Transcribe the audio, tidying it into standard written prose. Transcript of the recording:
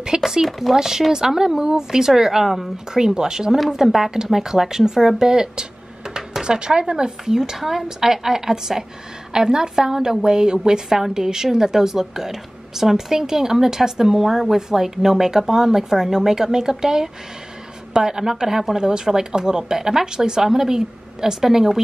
Pixi blushes. I'm gonna move, these are cream blushes. I'm gonna move them back into my collection for a bit. So I tried them a few times. I have to say, I have not found a way with foundation that those look good. So I'm thinking I'm gonna test them more with like no makeup on, like for a no makeup makeup day. But I'm not gonna have one of those for like a little bit. I'm actually, so I'm gonna be spending a week.